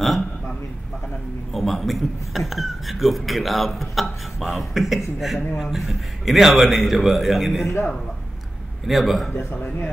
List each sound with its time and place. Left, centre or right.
1.5 s a man's voice: centre
7.6 s speech: left
8.8 s a man's voice: centre
9.5 s speech: left